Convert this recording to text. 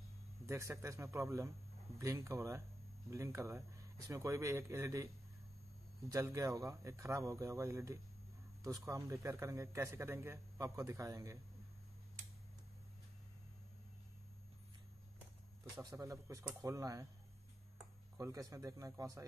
देख सकते हैं इसमें प्रॉब्लम ब्लिंक हो रहा है, ब्लिंक कर रहा है। इसमें कोई भी एक एलईडी जल गया होगा, एक ख़राब हो गया होगा एलईडी, तो उसको हम रिपेयर करेंगे। कैसे करेंगे वो आपको दिखाएंगे। तो सबसे पहले आपको इसको खोलना है, खोल के इसमें देखना है कौन सा।